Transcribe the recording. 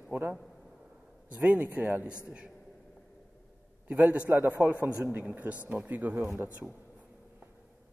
Oder? Ist wenig realistisch. Die Welt ist leider voll von sündigen Christen und wir gehören dazu.